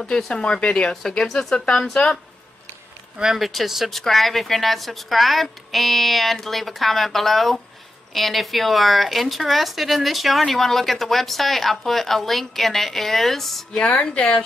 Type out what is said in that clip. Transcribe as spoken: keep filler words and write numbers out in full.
We'll do some more videos. So give us a thumbs up. Remember to subscribe if you're not subscribed, and leave a comment below. And if you're interested in this yarn, you want to look at the website, I'll put a link, and it is yarn.